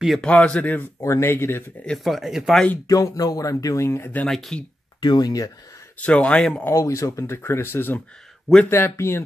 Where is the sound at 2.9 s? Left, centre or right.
Left.